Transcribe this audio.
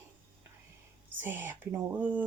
แซ่บพี่น้องเอ้